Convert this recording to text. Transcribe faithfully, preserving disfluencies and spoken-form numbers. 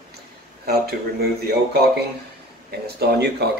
How to remove the old caulking and install new caulking.